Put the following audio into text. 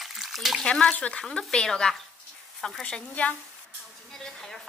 这个天麻素汤都白了，嘎，放块生姜。今天这个菜园。